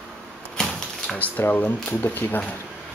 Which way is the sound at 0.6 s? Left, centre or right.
Centre.